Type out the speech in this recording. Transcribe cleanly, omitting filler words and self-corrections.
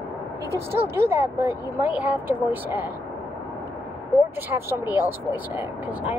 You can still do that, but you might have to voice Or just have somebody else voice because I